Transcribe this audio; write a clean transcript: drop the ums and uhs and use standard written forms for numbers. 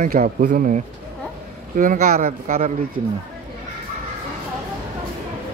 Gabus ini. Itu kan karet, karet licin.